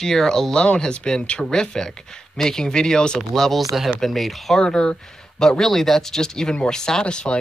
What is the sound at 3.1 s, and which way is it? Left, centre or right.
Speech, centre.